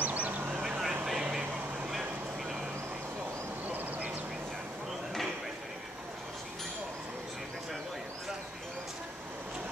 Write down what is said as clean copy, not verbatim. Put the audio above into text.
Come 40 rive.